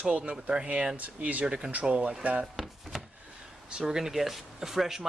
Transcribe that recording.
Holding it with our hands, easier to control like that. So we're going to get a fresh